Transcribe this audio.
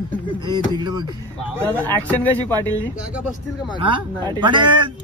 ए, तिकडे बघ. ऍक्शन कशी पाटीलजी? बसतील का? हा? पाटील.